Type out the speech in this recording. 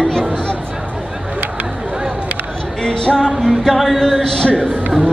Ich hab ein geiles Schiff.